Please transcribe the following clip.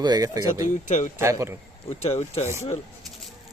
হয়ে গেছে। আচ্ছা, তুই উঠা উঠা। আয় পড়েন। উঠা উঠা জুয়েল।